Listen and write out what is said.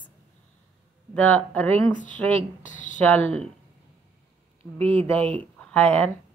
The ringstraked shall be thy heir.